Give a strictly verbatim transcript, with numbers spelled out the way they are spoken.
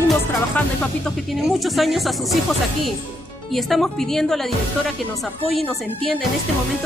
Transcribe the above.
Trabajando, hay papitos que tienen muchos años a sus hijos aquí y estamos pidiendo a la directora que nos apoye y nos entienda en este momento.